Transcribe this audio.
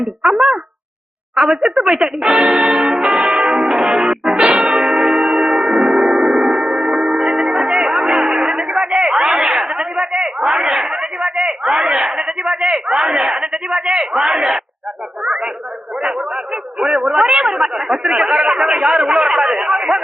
அம்மா, அவ செத்து போயிட்டாடி. ஒரே ஒரு பத்திரிக்கைக்காரங்க தவிர யாரும் உள்ள வரக்கூடாது.